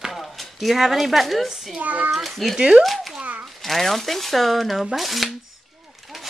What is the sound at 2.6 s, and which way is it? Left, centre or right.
Speech, centre.